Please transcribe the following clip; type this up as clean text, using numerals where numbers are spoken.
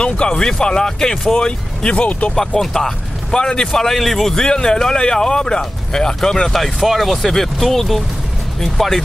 Nunca vi falar quem foi e voltou para contar. Para de falar em Livusia, Nélio, olha aí a obra. A câmera tá aí fora, você vê tudo em qualidade.